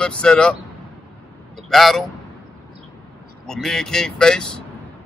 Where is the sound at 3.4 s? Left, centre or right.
Centre.